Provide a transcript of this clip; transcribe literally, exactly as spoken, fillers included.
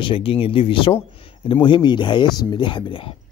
كي les vaisseaux. المهم يلهاياس مليح مليح.